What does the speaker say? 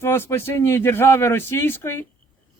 О спасении державы Российской.